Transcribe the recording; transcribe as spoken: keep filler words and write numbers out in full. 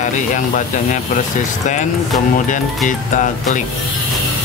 Cari yang bacanya persisten, kemudian kita klik.